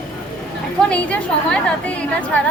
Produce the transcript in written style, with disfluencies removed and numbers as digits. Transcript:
এখন এই যে সময়, তাতে এটা ছাড়া।